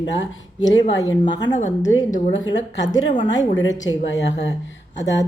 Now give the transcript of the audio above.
இறைவா, என் மகனை வந்து இந்த உலகில் கதிரவனாய் ஒளிரச் செய்வாயாக. அதாவது.